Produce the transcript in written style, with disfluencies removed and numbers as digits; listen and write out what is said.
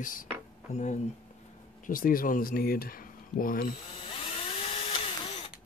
And then just these ones need one.